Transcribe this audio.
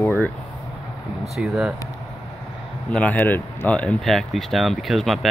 For it. You can see that. And then I had to impact these down because my back.